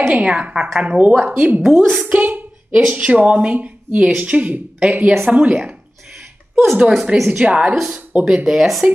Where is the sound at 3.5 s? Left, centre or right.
Right.